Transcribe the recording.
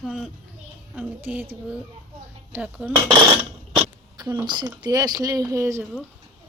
এখন আমি দিয়ে দেবো ঢাকন। এখন সিদ্ধ আসলেই হয়ে যাব।